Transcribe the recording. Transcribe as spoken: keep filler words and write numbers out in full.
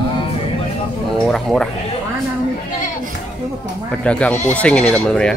Murah-murah. Pedagang pusing ini teman-teman ya.